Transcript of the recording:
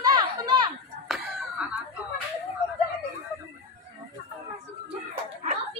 Tendang.